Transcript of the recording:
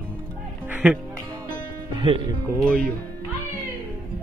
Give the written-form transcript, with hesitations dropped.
Ekoyo.